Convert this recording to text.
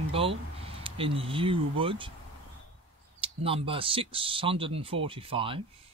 Bowl in Yew Wood, number 645.